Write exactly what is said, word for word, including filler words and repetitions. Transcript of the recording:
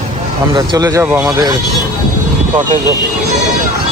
আমরা চলে যাব আমাদের কটেজে।